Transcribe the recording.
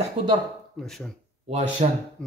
Ku dar. Waa shan. Waa shan.